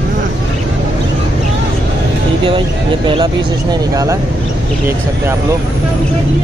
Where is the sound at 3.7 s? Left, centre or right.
Centre.